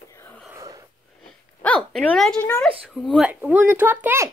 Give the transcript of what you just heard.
Oh, you know what I just noticed? What? We're in the top 10.